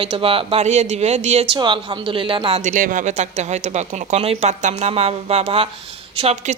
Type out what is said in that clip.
হয়তো বা বাড়িয়ে দিবে, দিয়েছো আলহামদুলিল্লাহ, না দিলে এভাবে থাকতে হয়তো বা কোনোই পারতাম না। মা বাবা সব কিছু।